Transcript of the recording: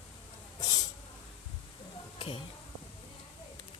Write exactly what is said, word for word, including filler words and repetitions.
Okay.